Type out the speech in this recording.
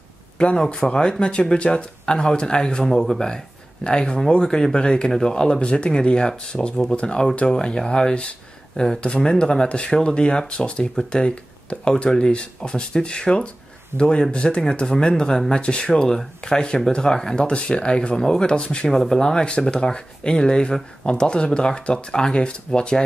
Plan ook vooruit met je budget en houd een eigen vermogen bij. Een eigen vermogen kun je berekenen door alle bezittingen die je hebt, zoals bijvoorbeeld een auto en je huis, te verminderen met de schulden die je hebt, zoals de hypotheek, de autolease of een studieschuld. Door je bezittingen te verminderen met je schulden krijg je een bedrag en dat is je eigen vermogen. Dat is misschien wel het belangrijkste bedrag in je leven, want dat is het bedrag dat aangeeft wat jij